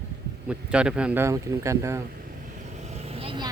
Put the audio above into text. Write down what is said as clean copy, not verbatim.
หมุดจอยเด้อพี่น้องเด้อ มากินนำกันเด้อ